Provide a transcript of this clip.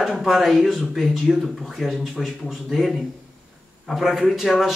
Um paraíso perdido, porque a gente foi expulso dele, a Prakriti ela